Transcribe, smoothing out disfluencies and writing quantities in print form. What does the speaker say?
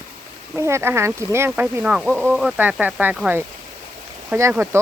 ไม่เฮ็ดอาหารกินแน่งไปพี่น้อง โอ้โอ้โอ้ตายตายตายข่อยย่านข่อยตก